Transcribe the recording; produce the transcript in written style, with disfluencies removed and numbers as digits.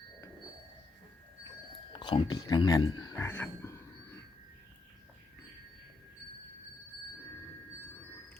ของดีทั้งนั้นนะครับ